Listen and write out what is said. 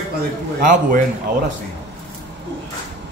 Ah, bueno, ahora sí.